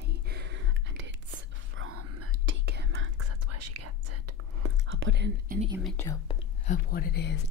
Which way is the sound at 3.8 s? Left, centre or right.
Right.